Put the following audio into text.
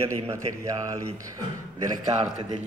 Dei materiali, delle carte, degli